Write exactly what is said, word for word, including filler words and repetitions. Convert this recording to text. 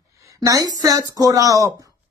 Na he set Korra up.